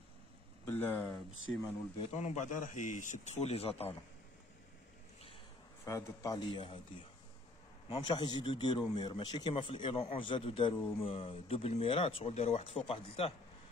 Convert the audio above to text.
بال ciment وال béton، ومن بعد راح يشتفوا les étalons في هاد الطاليه هادي. ماهمش راح يزيدو يديروا mur، ماشي كيما في ال îlot 11 زادو داروا double mur ات، شغل داروا واحد فوق واحد لتحت.